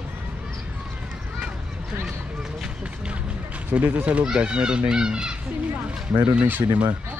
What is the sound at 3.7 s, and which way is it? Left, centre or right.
Speech, right.